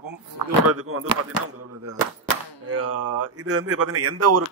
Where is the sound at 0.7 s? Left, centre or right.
Right.